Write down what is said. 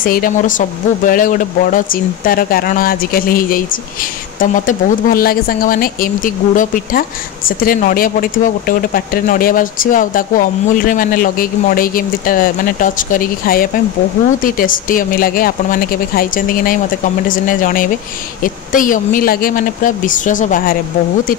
ସେଇଟା ମୋର ସବୁବେଳେ ଗୋଟେ ବଡ଼ ଚିନ୍ତାର କାରଣ ଆଜିକାଲି ହେଇଯାଇଛି। ତ ମୋତେ ବହୁତ ଭଲ ଲାଗେ ସାଙ୍ଗମାନେ, ଏମିତି ଗୁଡ଼ ପିଠା, ସେଥିରେ ନଡ଼ିଆ ପଡ଼ିଥିବ, ଗୋଟେ ଗୋଟେ ପାଟିରେ ନଡ଼ିଆ ବାଜୁଥିବ, ଆଉ ତାକୁ ଅମୁଲରେ ମାନେ ଲଗେଇକି ମଡ଼େଇକି ଏମିତି ମାନେ ଟଚ୍ କରିକି ଖାଇବା ପାଇଁ ବହୁତ ହି ଟେଷ୍ଟି ୟମି ଲାଗେ। ଆପଣମାନେ କେବେ ଖାଇଛନ୍ତି କି ନାହିଁ, ମୋତେ କମେଣ୍ଟ ସେକ୍ସନରେ ଜଣେଇବେ। ଏତେ ୟମି ଲାଗେ, ମାନେ ପୁରା ବିଶ୍ୱାସ ବାହାରେ, ବହୁତ ହି।